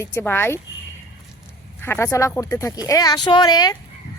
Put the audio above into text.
দিচ্ছে ভাই, হাঁটাচলা করতে থাকি। এ আসো রে।